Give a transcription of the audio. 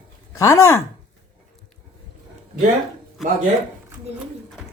खा ना. घे बा, घे. दिली मी.